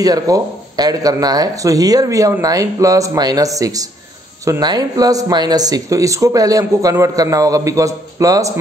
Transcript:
को ऐड करना है। So here we have 9 plus minus 6, so 9 plus minus 6, तो इसको पहले हमको कन्वर्ट करना होगा because plus.